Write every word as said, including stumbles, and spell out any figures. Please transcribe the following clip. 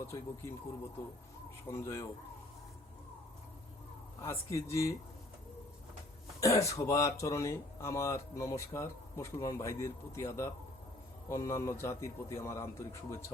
চৈব Kim কুর্বত Sanjay. আজকে যে সবার চরণে আমার নমস্কার, মুসলমান ভাইদের প্রতি আদাব, অন্যান্য জাতির প্রতি আমার আন্তরিক শুভেচ্ছা।